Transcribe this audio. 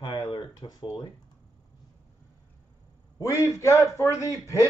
Tyler Toffoli. We've got for the